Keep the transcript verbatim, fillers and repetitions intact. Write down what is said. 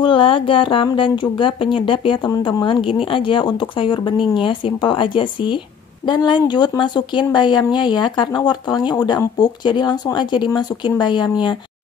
Gula, garam, dan juga penyedap ya teman-teman. Gini aja untuk sayur beningnya, simple aja sih. Dan lanjut masukin bayamnya ya, karena wortelnya udah empuk, jadi langsung aja dimasukin bayamnya.